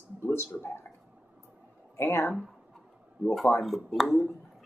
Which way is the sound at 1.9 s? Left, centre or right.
Left.